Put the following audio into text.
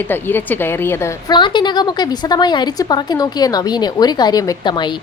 ഇരച്ചു കയറിയത്. ഫ്ളാറ്റിനകമൊക്കെ വിശദമായി അരിച്ചു പറക്കി നോക്കിയ നവീന് ഒരു കാര്യം വ്യക്തമായി.